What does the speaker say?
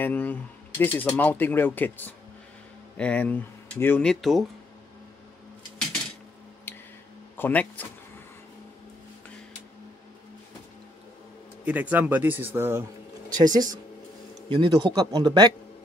And this is a mounting rail kit, and you need to connect. In example, this is the chassis. You need to hook up on the back.